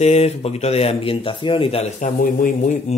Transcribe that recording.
Un poquito de ambientación y tal. Está muy, muy, muy,